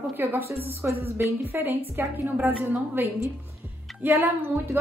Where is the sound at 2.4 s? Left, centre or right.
Right.